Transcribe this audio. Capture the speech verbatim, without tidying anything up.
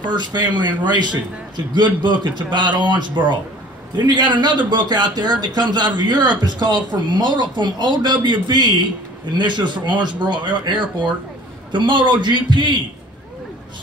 First Family in Racing. It's a good book. It's about Owensboro. Then you got another book out there that comes out of Europe. It's called From Moto, from O W B, initials for Owensboro Airport, to MotoGP.